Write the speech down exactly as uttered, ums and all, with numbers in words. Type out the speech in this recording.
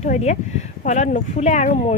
থৈ দিয়ে, ফলত নুফুলে আৰু।